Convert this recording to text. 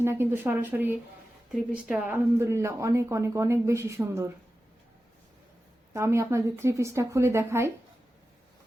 না, কিন্তু সরাসরি থ্রি পিসটা আলহামদুলিল্লাহ অনেক অনেক অনেক বেশি সুন্দর। তো আমি আপনাদের থ্রি পিসটা খুলে দেখাই।